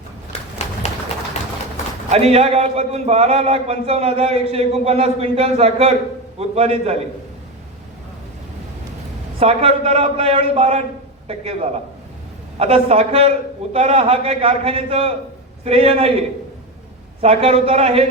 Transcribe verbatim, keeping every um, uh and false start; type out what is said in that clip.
आणि या गाळपातून बारा लाख पंचावन्न हजार एकशे एकोणपन्नास क्विंटल साखर उत्पादित झाली. साखर उतारा आपला यावेळी बारा टक्के झाला. आता साखर उतारा हा काही कारखान्याचं श्रेय नाहीये. साखर उतारा हे.